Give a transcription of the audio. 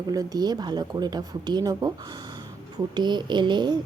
দিয়ে ভালো করে এটা ফুটিয়ে নেবো। ফুটে এলে।